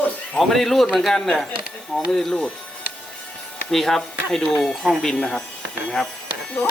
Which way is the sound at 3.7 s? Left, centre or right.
Centre.